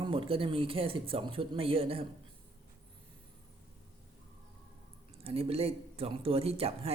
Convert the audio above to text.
ทั้งหมดก็จะมีแค่ 12 ชุดไม่เยอะนะครับ อันนี้เป็นเลข 2 ตัวที่จับให้